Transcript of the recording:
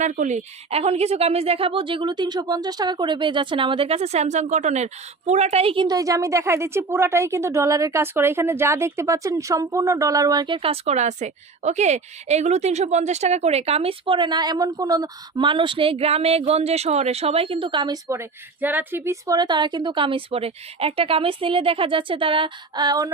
আনারকলি। এখন কিছু কামিজ দেখাবো যেগুলো 350 টাকা করে পেয়ে যাচ্ছেন আমাদের কাছে স্যামসাং কটনের। পুরাটাই কিন্তু এই যে আমি দেখাই দিচ্ছি, পুরাটাই কিন্তু ডলারের কাজ করা। এখানে যা দেখতে পাচ্ছেন সম্পূর্ণ ডলার ওয়ার্কের কাজ করা আছে। ওকে, এগুলো 350 টাকা করে। কামিজ পরে না এমন কোনো মানুষ নেই, গ্রামে গঞ্জে শহরে সবাই কিন্তু কামিজ পরে। যারা থ্রি পিস পরে তারা কিন্তু কামিজ পরে। একটা কামিজ নিলে দেখা যাচ্ছে তারা অন্য।